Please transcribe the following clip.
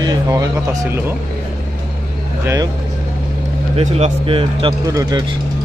হওয়ার কথা ছিল। যাই হোক, এই ছিল আজকে চাঁদপুর রুটের।